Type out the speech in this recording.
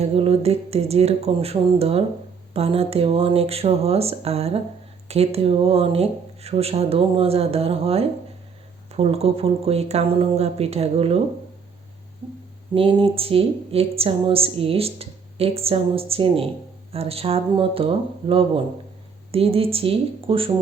এগুলো দেখতে যেরকম সুন্দর, বানাতেও অনেক সহজ আর খেতেও অনেক সুস্বাদু মজাদার হয়। ফুলকো ফুলকো এই কামরাঙ্গা পিঠাগুলো নিয়ে নিচ্ছি 1 চামচ ইস্ট, 1 চামচ চিনি আর স্বাদ মতো লবণ। দিয়ে দিচ্ছি কুসুম।